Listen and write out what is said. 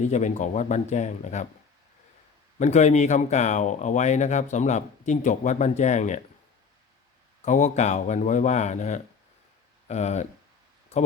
นี่จะเป็นของวัดบ้านแจ้งนะครับ มันเคยมีคำกล่าวเอาไว้นะครับสำหรับจิ้งจกวัดบ้านแจ้งเนี่ย เขาก็กล่าวกันไว้ว่านะฮะ เขา